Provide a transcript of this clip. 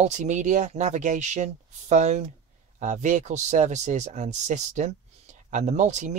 Multimedia, navigation, phone, vehicle services and system. And the multimedia